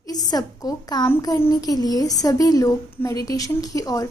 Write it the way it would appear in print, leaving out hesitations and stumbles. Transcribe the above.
इस सब को काम करने के लिए सभी लोग मेडिटेशन की ओर।